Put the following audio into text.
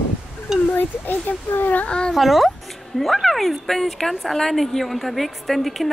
Hallo? Wow, jetzt bin ich ganz alleine hier unterwegs, denn die Kinder